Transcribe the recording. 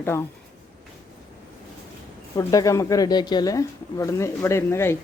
കേട്ടോ. ഫുഡൊക്കെ നമുക്ക് റെഡിയാക്കിയാൽ ഇവിടെ ഇരുന്ന് കഴിക്കാം.